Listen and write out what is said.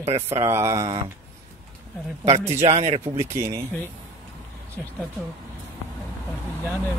Fra partigiani e repubblichini? Sì, c'è stato partigiani e